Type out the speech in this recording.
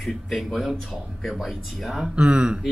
決定嗰張床嘅位置啦。